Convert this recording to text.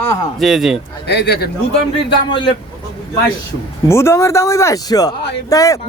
জি জি। এই দেখেন বুদামটির দাম হইলে 2200। বুদমের দাম ওই 2200। তাই।